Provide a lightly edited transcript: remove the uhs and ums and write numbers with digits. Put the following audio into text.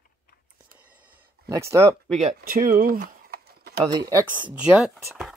Next up, we got two of the XJet.